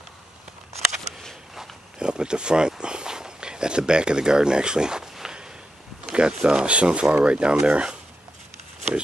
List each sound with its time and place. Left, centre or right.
2.0 s speech: right
6.1 s speech: right